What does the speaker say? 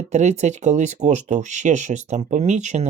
30 колись коштував, ще щось там помічено.